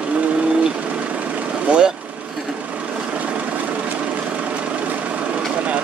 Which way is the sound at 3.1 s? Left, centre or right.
Right.